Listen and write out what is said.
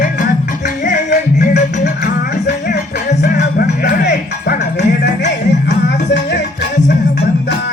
மத்திய என் இடத்தில் ஆசையை பேச வந்தாய், வனவேடனே ஆசையை பேச வந்தாய்.